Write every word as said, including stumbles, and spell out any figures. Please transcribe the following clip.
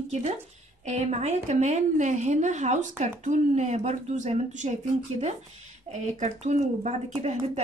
كده. آه معايا كمان هنا هعوز كرتون برضو زي ما أنتم شايفين كده، آه كرتون، وبعد كده هنبدأ.